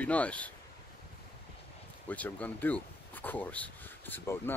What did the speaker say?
Nice, which I'm gonna do, of course. It's about 9.